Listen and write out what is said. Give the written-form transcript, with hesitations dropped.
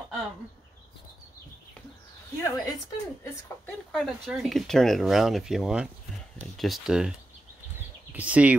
You know, it's been quite a journey. You could turn it around if you want. Just you can see.